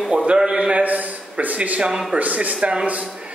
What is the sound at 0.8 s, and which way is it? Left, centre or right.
A man's voice, right.